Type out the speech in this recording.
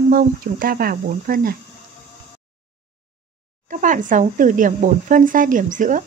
Mông chúng ta vào 4 phân này. Các bạn gióng từ điểm 4 phân ra điểm giữa.